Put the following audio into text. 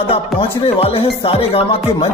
पहुंचने वाले हैं सारेगामा के मंच।